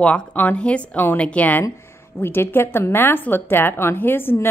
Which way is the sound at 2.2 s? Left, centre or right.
Left.